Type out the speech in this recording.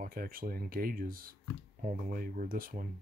Actually engages all the way where this one